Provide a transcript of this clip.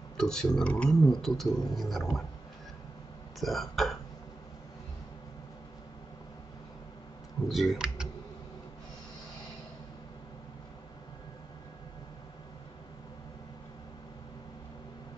Тут все нормально, а тут ненормально. Так. G.